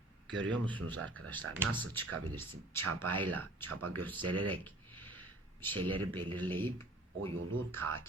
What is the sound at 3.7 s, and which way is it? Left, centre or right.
Speech, right.